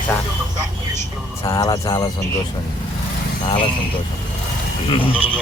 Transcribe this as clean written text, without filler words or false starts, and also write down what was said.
చాలా చాలా సంతోషం అండి, చాలా సంతోషం.